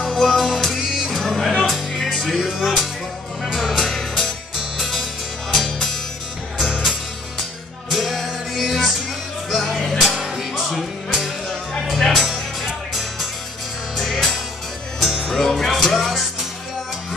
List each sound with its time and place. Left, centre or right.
0.2 s music: centre
2.0 s music: centre
3.5 s music: centre
5.5 s music: centre
11.9 s music: centre
15.3 s music: centre